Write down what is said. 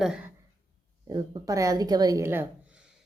ഇപ്പം പറയാതിരിക്കാൻ വയ്യല്ലോ.